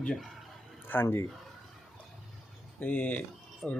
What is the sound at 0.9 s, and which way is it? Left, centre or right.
Speech, left.